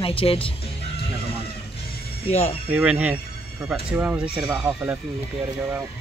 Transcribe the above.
Never mind. Yeah. We were in here for about 2 hours. They said about 11:30 we'll be able to go out.